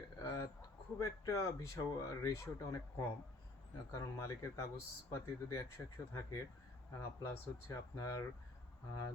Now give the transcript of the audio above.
খুব একটা ভিসা রেশিওটা অনেক কম, কারণ মালিকের কাগজপাতি যদি 100 100 থাকে, প্লাস হচ্ছে আপনার।